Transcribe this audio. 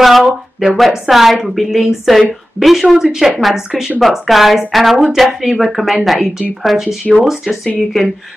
Well, their website will be linked, so be sure to check my description box, guys, and I will definitely recommend that you do purchase yours just so you can